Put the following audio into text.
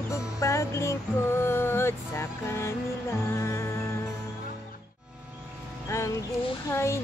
Paglingkod sa kanila. Ang buhay.